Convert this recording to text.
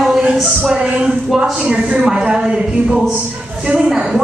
Sweating, watching her through my dilated pupils, feeling that